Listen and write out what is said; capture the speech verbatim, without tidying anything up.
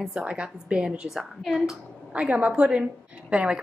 And so I got these bandages on and I got my pudding. But anyway,